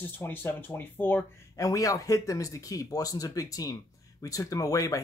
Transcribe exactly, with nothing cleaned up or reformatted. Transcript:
twenty-seven twenty-four, and we out-hit them is the key. Boston's a big team. We took them away by